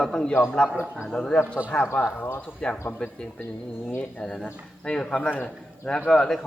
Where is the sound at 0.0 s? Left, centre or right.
Centre.